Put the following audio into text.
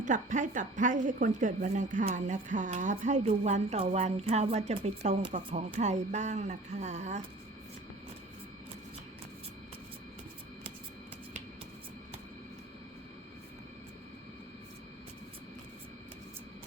สับไพ่ตัดไพ่ให้คนเกิดวันอังคารนะคะไพ่ดูวันต่อวันค่ะว่าจะไปตรงกับของใครบ้างนะคะ